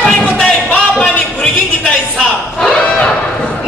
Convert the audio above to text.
कोताय बाप आनी भुरगीं दिताय साप.